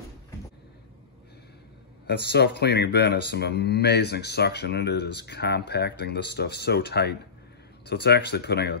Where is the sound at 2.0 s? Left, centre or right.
Left.